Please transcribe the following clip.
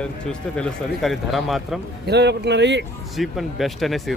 చూస్తే తెలుస్తుంది. కానీ ధర మాత్రం 21.5. Cheap and best అనేసి.